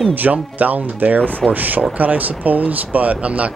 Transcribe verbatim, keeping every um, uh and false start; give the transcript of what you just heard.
Can jump down there for a shortcut, I suppose, but I'm not